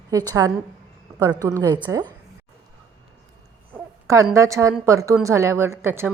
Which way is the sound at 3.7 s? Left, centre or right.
Centre.